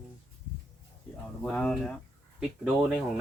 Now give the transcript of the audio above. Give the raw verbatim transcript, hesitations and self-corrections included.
สิเอาลำลาวแล้ว ติดโดในห้อง